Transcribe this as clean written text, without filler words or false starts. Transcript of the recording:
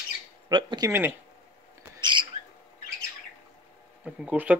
Bırak bakayım beni. Bakın kursak.